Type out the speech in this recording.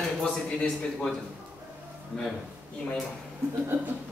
Posle 35 godina. Ne. Ima, ima.